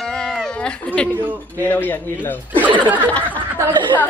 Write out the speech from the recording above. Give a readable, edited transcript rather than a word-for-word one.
Ilaw yan, ilaw.